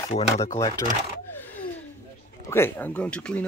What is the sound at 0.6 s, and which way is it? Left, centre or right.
Speech, centre.